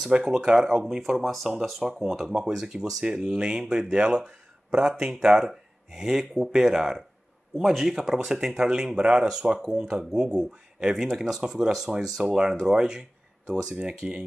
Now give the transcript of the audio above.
Você vai colocar alguma informação da sua conta, alguma coisa que você lembre dela para tentar recuperar. Uma dica para você tentar lembrar a sua conta Google é vindo aqui nas configurações do celular Android. Então você vem aqui em